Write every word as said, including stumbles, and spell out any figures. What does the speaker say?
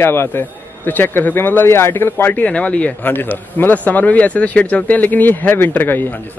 क्या बात है। तो चेक कर सकते हैं, मतलब ये आर्टिकल क्वालिटी रहने वाली है। हाँ जी सर। मतलब समर में भी ऐसे ऐसे शेड चलते हैं, लेकिन ये है विंटर का ये। हाँ जी सर।